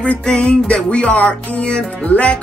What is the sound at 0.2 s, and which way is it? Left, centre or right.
Music, left.